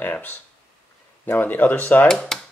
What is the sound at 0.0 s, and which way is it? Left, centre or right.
Speech, left.